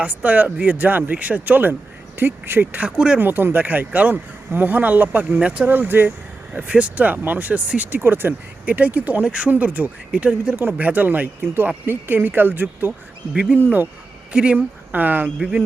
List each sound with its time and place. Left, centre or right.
0.0 s speech: right
5.6 s speech: right
6.5 s speech: centre
10.5 s speech: right
13.3 s speech: centre
14.9 s speech: right
15.4 s speech: centre